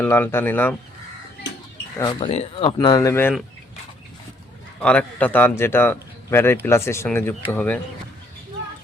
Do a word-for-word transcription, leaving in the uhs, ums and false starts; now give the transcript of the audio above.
লালটা নিলাম। তারপরে আপনারা নেবেন আর একটা তার, যেটা ব্যাটারি প্লাসের সঙ্গে যুক্ত হবে।